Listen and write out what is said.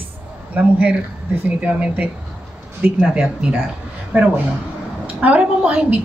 Una mujer definitivamente digna de admirar. Pero bueno, ahora vamos a invitar.